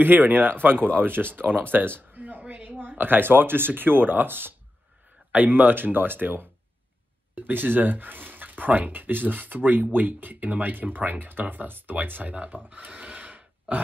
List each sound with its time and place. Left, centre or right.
0.0 s speech: right